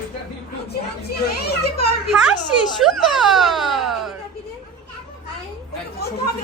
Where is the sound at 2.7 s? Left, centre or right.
Centre.